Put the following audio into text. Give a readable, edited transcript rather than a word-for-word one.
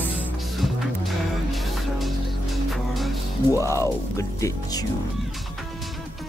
Wow, gede cuy.